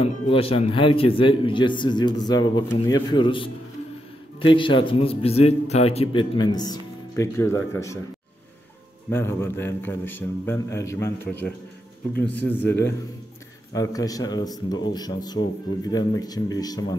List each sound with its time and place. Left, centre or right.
0.0 s a man's voice: left
9.1 s a man's voice: centre